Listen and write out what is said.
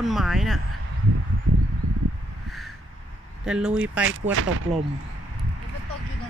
นไม้น่ะ แต่ลุยไปกลัวตกลม เดี๋ยวมันตกอยู่ใน